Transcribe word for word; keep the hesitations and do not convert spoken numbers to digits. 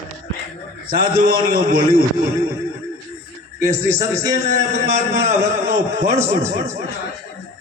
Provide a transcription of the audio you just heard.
સાધુવાણીઓ બોલી ઉઠી કે શ્રી સત્યનારાયણ પરમાત્માના વ્રતનો ફળ શું છે?